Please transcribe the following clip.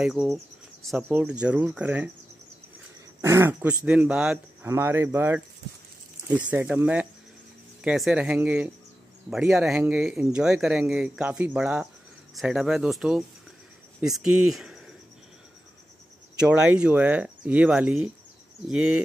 को सपोर्ट ज़रूर करें। कुछ दिन बाद हमारे बर्ड इस सेटअप में कैसे रहेंगे, बढ़िया रहेंगे, एंजॉय करेंगे। काफ़ी बड़ा सेटअप है दोस्तों। इसकी चौड़ाई जो है ये वाली, ये।